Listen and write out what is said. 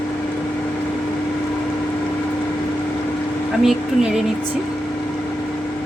আমি একটু নেড়ে নিচ্ছি।